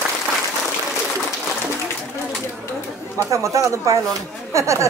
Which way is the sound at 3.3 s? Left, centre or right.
Right.